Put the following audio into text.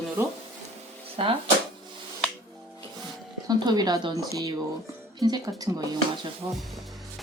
으로 싹 손톱이라든지 뭐 핀셋 같은 거 이용하셔서.